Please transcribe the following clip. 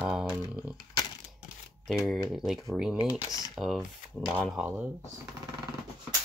They're like remakes of non-holos.